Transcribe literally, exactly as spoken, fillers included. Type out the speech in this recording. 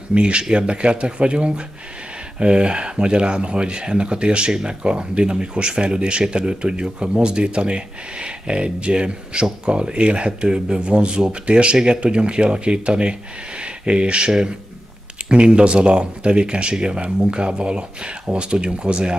Mi is érdekeltek vagyunk, magyarán, hogy ennek a térségnek a dinamikus fejlődését elő tudjuk mozdítani, egy sokkal élhetőbb, vonzóbb térséget tudjunk kialakítani, és mindazzal a tevékenységgel, munkával ahhoz tudjunk hozzájárulni,